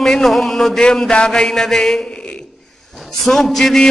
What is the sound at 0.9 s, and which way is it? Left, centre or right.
Mantra, left.